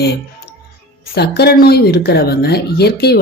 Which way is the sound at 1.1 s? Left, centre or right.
Left.